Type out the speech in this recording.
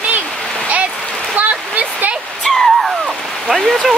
It's Vlogmas Day 2! Why are you so